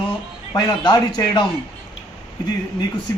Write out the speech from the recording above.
పైన దాడి చేయడం ఇది నీకు సిగ్గు.